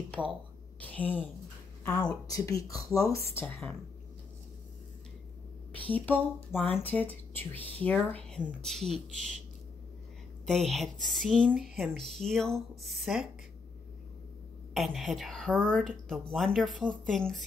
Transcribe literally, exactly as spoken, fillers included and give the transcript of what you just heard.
People came out to be close to him. People wanted to hear him teach. They had seen him heal sick and had heard the wonderful things.